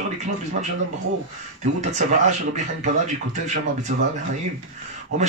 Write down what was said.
לקנות בזמן שאדם בחור. תראו את הצוואה של רבי חיים פלאג'י, כותב שם בצוואה לחיים. אומר.